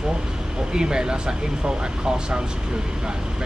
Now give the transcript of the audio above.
Or email us at info@carsoundsecurity, guys.